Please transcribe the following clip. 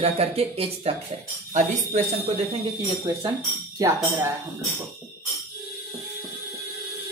रख करके एच तक है। अब इस क्वेश्चन को देखेंगे कि ये क्वेश्चन क्या कह रहा है हम लोग को।